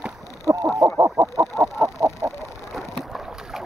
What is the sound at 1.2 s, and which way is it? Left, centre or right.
Fowl, right.